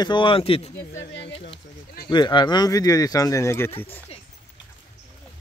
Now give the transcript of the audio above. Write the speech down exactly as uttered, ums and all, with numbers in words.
If you want it. Wait, alright, let me video this and then you get it.